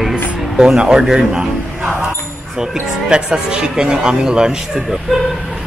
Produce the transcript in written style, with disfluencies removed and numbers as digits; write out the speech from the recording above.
So, na-order na. So, Texas chicken yung aming lunch today.